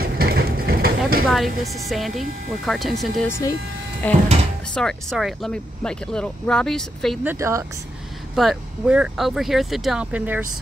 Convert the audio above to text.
Everybody, this is Sandy with Cartoons and Disney. And sorry, let me make it little. Robbie's feeding the ducks, but we're over here at the dump, and there's